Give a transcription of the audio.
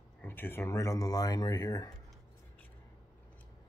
Okay, so I'm right on the line right here.